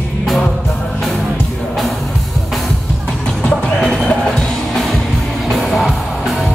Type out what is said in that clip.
Naše víra.